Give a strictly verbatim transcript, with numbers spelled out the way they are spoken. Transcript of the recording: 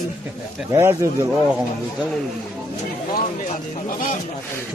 Дәзір дел оғым.